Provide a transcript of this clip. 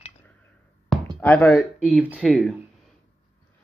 I vote Eve 2.